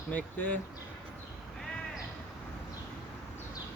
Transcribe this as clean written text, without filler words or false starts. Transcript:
Mekte.